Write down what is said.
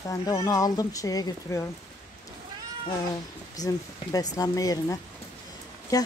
Ben de onu aldım, şeye götürüyorum. Bizim beslenme yerine. Gel.